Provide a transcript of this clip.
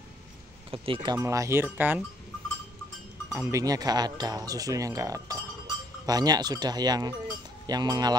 Ketika melahirkan ambingnya gak ada, susunya gak ada. Banyak sudah yang mengalami.